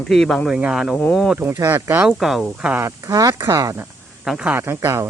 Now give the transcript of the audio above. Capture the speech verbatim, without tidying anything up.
ที่บางหน่วยงานโอ้โหธงชาติเก่าเก่าขาดขาดขาดอ่ะทั้งขาดทั้งเก่า